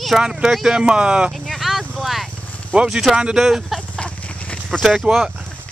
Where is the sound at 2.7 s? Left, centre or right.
Centre.